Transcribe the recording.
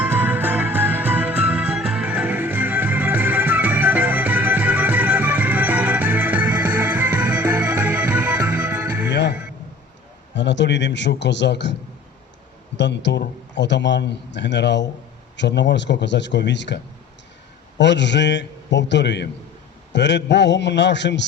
Я, Анатолій Демчук, козак, Дантур, отаман, генерал Чорноморського козацького війська. Отже, повторюємо, перед Богом нашим.